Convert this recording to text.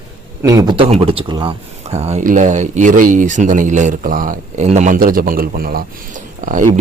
நீங்கள் புத்தகம் படிச்சுக்கலாம், இல்லை இறை சிந்தனையில் இருக்கலாம், இந்த மந்திர ஜபங்கள் பண்ணலாம். இப்படி.